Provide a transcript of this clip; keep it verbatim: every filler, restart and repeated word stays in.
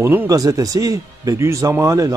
Onun gazetesi Bediüzzaman.